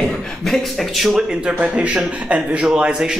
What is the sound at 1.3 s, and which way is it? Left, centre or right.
A man's voice, centre.